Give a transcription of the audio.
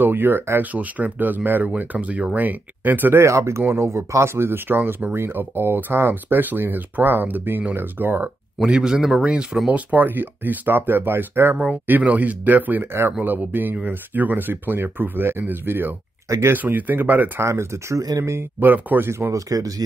So your actual strength does matter when it comes to your rank. And today I'll be going over possibly the strongest Marine of all time, especially in his prime, the being known as Garp. When he was in the Marines, for the most part, he stopped at Vice Admiral, even though he's definitely an Admiral level being. You're gonna see plenty of proof of that in this video. I guess when you think about it, time is the true enemy. But of course, he's one of those characters. He